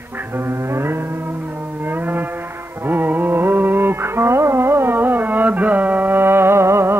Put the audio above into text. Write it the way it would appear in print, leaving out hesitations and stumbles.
Bu kadar.